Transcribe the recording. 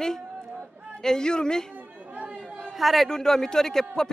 En yurmi. Haray ɗum ɗo mi torike.